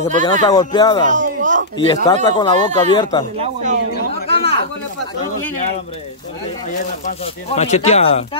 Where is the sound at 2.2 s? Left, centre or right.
Centre.